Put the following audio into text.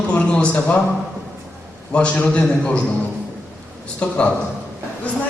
Повернулося вам, ваші родини кожному. Стократ. Ви знаєте,